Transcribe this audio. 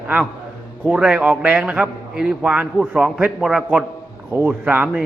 อ้าวคู่แรกออกแดงนะครับอิริฟานคู่2เพชรมรกตคู่3นี่